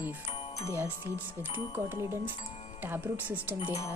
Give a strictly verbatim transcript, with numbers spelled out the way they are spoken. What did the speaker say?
They are seeds with two cotyledons, taproot system they have.